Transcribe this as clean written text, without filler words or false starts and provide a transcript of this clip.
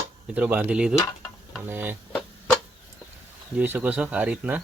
મિત્રો બાંધી લીધું અને જોઈ શકો છો આ રીતના.